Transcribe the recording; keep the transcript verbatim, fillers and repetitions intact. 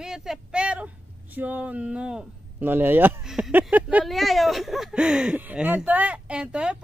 Pero yo no. No le hallaba. No le hallo. Entonces, entonces.